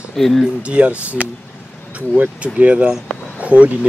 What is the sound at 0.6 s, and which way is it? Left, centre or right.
Speech, right.